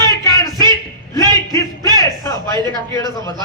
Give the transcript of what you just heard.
I can sit like this place. हा, पहिले का केड समजला.